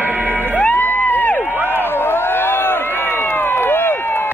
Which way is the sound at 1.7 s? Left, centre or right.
Left.